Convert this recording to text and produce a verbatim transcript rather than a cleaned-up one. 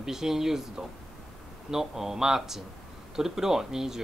備品ユーズドのマーチントリプルオーにじゅう。